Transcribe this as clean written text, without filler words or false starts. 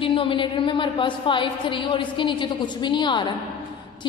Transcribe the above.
Denominator में हमारे पास 5 3 और इसके नीचे तो कुछ भी नहीं आ रहा।